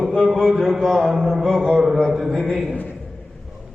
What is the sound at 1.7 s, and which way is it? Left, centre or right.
Speech, centre.